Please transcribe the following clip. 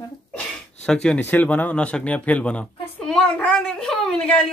सक्यो भने सेल बनाऊ, नसक्ने फेल बनाऊ। म थाहा। मम्मीले गाली।